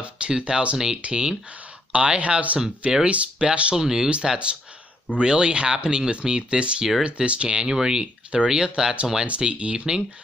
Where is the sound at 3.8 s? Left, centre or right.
Centre.